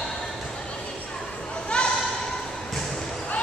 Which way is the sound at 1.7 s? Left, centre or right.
Left.